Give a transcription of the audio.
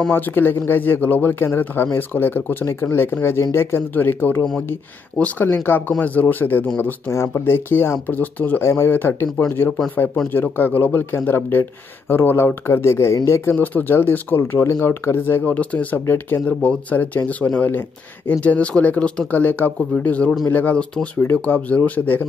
आ चुकी है, लेकिन गाइस ये ग्लोबल के अंदर है तो हमें इसको लेकर कुछ नहीं करना। लेकिन गाइस इंडिया के अंदर जो रिकवरी रोम होगी उसका लिंक आपको मैं ज़रूर से दे दूंगा दोस्तों। यहाँ पर देखिए, यहाँ पर दोस्तों जो MIUI 13.0.5.0 का ग्लोबल के अंदर update roll out कर दिया गया। इंडिया के अंदर दोस्तों जल्द इसको रोलिंग आउट कर दिया जाएगा। और दोस्तों इस अपडेट के अंदर बहुत सारे चेंजेस होने वाले हैं। इन चेंजेस को लेकर दोस्तों कल एक आपको वीडियो ज़रूर मिलेगा दोस्तों, उस वीडियो को आप ज़रूर से देखना।